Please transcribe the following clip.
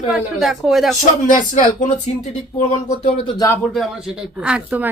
দেখো, এই দেখো। সব ন্যাচারাল, কোনো সিনথেটিক প্রমাণ করতে হবে তো যা বলবে আমরা সেটাই। একদম।